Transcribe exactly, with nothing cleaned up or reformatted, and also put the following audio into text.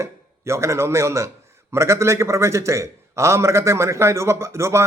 യോഹന്നാൻ ഒന്ന് ഒന്ന്. മൃഗത്തിലേക്ക് പ്രവേശിച്ച് ആ മൃഗത്തെ മനുഷ്യനായി രൂപ രൂപ.